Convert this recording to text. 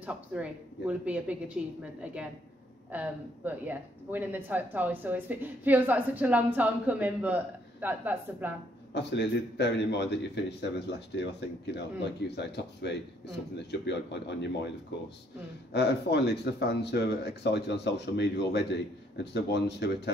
Top three will be a big achievement again. But yeah, winning the title, it feels like such a long time coming, but that's the plan. Absolutely, bearing in mind that you finished seventh last year, I think, you know, like you say, top three is something that should be on your mind, of course. And finally, to the fans who are excited on social media already, and to the ones who are